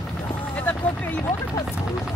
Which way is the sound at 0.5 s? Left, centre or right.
Centre.